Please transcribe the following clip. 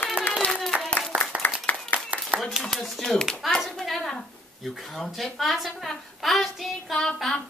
What'd you just do? You counted?